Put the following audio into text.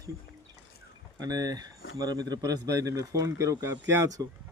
અને મારા મિત્ર પરેશભાઈને મેં ફોન કર્યો કે આપ ક્યાં છો?